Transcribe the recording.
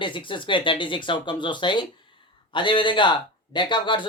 Six square 36 outcomes వస్తాయి. అదేవిధంగా deck of cards.